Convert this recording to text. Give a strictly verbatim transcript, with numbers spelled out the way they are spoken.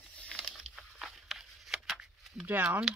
down.